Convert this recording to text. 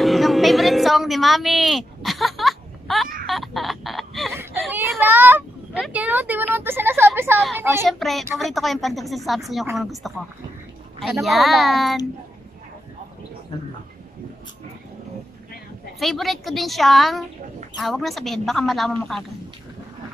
Anong favorite song ni Mami? Ang hirap! Ba't gano'n? Di mo naman ito sinasabi sa amin eh. Oh, syempre, paborito ko yung pero di ko sinasabi sa inyo kung anong gusto ko. Sana Ayan. Favorite ko din siyang, wag na sabihin, baka malaman mo kagad.